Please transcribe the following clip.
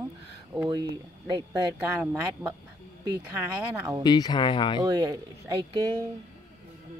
អូយដេកពេទ្យកាល់ម៉ែត2ខែណាអូន 2ខែហើយ។ អើយស្អីគេ?